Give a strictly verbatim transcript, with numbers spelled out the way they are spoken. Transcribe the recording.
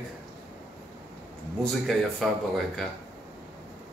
מוזיקה יפה ברקע.